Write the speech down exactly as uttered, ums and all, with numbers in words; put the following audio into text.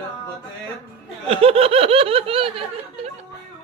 Bakit?